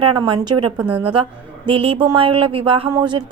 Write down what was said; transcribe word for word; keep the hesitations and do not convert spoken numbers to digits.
മഞ്ജുവിനൊപ്പം നിന്നത്. ദിലീപുമായുള്ള വിവാഹമോചനത്തിന്.